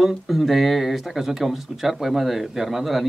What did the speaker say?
De esta canción que vamos a escuchar, poema de Armando Alanís.